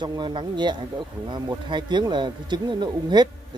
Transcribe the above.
Trong nắng nhẹ cỡ khoảng 1-2 tiếng là cái trứng nó ung hết.